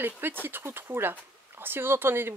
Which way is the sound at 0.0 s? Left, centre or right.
Right.